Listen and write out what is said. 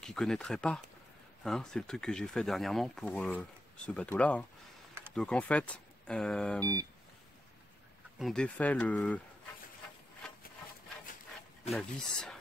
Qui connaîtraient pas, hein, c'est le truc que j'ai fait dernièrement pour ce bateau-là. Hein. Donc en fait, on défait la vis.